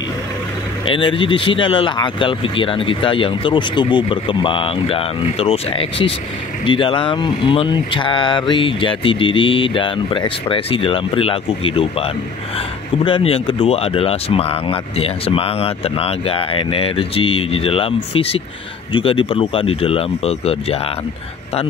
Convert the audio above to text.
Energi di sini adalah akal pikiran kita yang terus tumbuh berkembang dan terus eksis di dalam mencari jati diri dan berekspresi dalam perilaku kehidupan. Kemudian yang kedua adalah semangat ya, semangat, tenaga, energi di dalam fisik juga diperlukan di dalam pekerjaan.